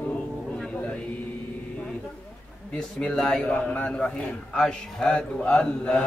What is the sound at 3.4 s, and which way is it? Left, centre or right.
A man's voice, centre.